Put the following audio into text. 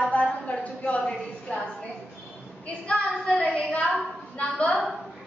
बार हम कर चुके हैं ऑलरेडी इस क्लास में। इसका आंसर रहेगा नंबर।